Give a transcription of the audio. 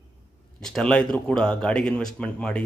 ಇಷ್ಟೆಲ್ಲ ಇದ್ದರೂ ಕೂಡ ಗಾಡಿಗೆ ಇನ್ವೆಸ್ಟ್ಮೆಂಟ್ ಮಾಡಿ.